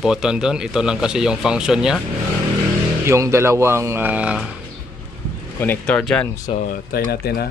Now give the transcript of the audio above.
Button doon. Ito lang kasi yung function niya. Yung dalawang connector dyan. So try natin ha.